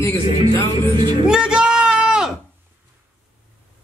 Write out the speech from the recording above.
Niggas ain't doubt me. Nigga!